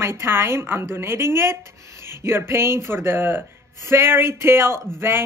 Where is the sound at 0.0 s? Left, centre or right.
Right.